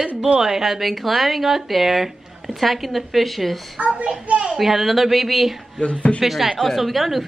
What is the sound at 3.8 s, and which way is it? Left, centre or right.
Speech, right.